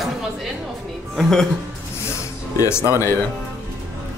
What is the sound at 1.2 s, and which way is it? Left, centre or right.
Speech, centre.